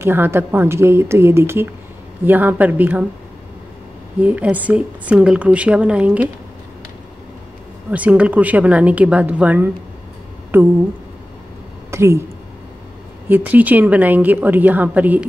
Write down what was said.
यहाँ तक पहुँच गया। तो ये देखिए यहाँ पर भी हम ये ऐसे सिंगल क्रोशिया बनाएंगे और सिंगल क्रोशिया बनाने के बाद 1 2 3 ये 3 चेन बनाएंगे और यहाँ पर ये